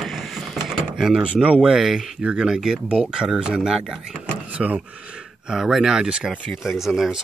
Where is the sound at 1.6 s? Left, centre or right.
Centre.